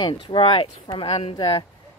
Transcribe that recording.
Right from under.